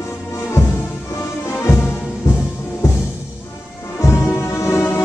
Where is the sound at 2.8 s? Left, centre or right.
Left.